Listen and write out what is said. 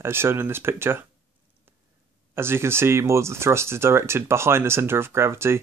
as shown in this picture. As you can see, more of the thrust is directed behind the center of gravity.